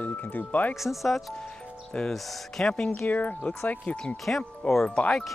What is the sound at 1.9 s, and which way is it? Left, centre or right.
Speech, centre.